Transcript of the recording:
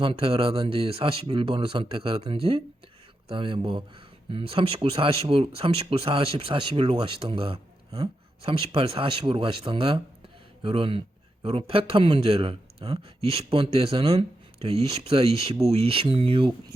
선택을 하든지 41번을 선택하든지 그 다음에 뭐 39, 45, 39, 40, 41로 가시던가 38, 45로 가시던가 요런 패턴 문제를 20번대에서는 24, 25, 26,